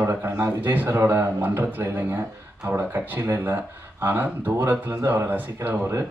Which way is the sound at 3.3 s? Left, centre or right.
Right.